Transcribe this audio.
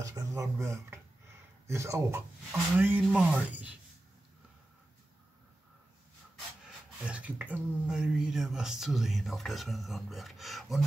Svensson-Werft ist auch einmalig. Es gibt immer wieder was zu sehen auf der Svensson-Werft. Und